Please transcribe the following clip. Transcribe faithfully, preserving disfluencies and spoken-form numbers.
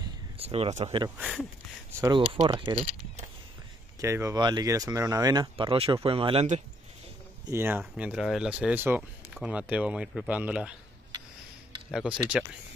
Sorgo rastrojero. Sorgo forrajero. Que ahí papá le quiere sembrar una avena, parrollo después más adelante. Y nada, mientras él hace eso, con Mateo vamos a ir preparando la, la cosecha.